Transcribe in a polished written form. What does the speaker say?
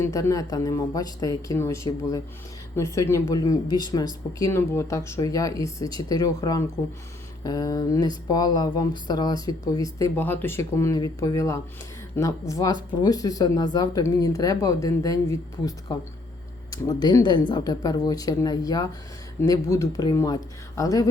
Інтернета нема, бачите, які ночі були. Ну, сьогодні більш-менш спокійно було, так що я із 4 ранку не спала, вам старалась відповісти, багато ще кому не відповіла. На вас просюся на завтра, мені треба один день відпустка. Один день завтра, 1 червня, я не буду приймати. Але ви